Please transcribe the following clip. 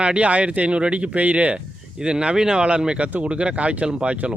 அடி 1500 அடிக்கு பயிர். இது நவீன வேளாண்மை கற்றுக் கொடுக்குற காய்ச்சலும் பாய்ச்சலும்.